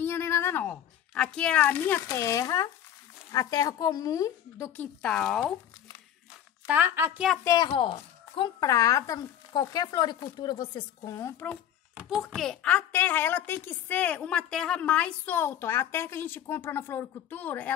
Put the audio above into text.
Nem nada não, ó. Aqui é a minha terra, a terra comum do quintal, tá? Aqui é a terra, ó, comprada, qualquer floricultura vocês compram. Porque a terra, ela tem que ser uma terra mais solta. A terra que a gente compra na floricultura,